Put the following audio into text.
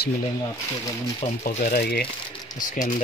मिलेंगे आपको, balloon pump वगैरह ये इसके अंदर।